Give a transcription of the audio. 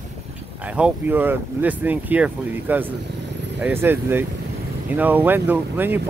I hope you're listening carefully because, like I said, you know, when you